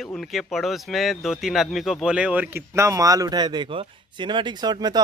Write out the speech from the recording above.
उनके पड़ोस में 2-3 आदमी को बोले और कितना माल उठाए। देखो सिनेमैटिक शॉट में तो।